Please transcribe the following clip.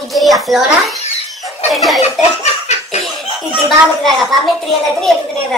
Την κυρία Φλόρα, εννοείται. Την τιμάμε, την αγαπάμε, 33 επί.